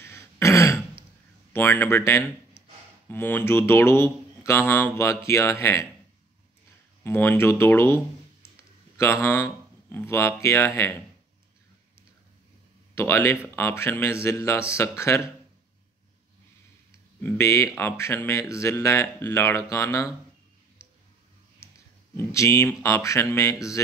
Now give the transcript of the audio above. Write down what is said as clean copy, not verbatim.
Point number 10, Mohenjodaro कहाँ वाक़ है? मोहनजोदड़ो कहाँ वाक़ है? तो अलिफ ऑप्शन में ज़िला सखर, बे ऑप्शन में ज़िला लाड़काना, जीम ऑप्शन में।